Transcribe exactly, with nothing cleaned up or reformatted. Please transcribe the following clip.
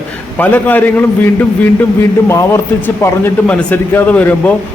പല കാര്യങ്ങളും വീണ്ടും വീണ്ടും വീണ്ടും ആവർത്തിച്ച് പറഞ്ഞിട്ടും അനുസരിക്കാതെ വരുമ്പോൾ.